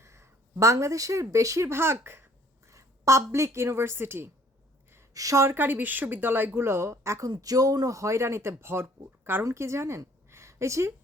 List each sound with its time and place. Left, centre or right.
0.0 s a sound: right
0.6 s speech: right
5.1 s speech: right
5.5 s speech: right
7.3 s speech: right
9.4 s a woman's voice: right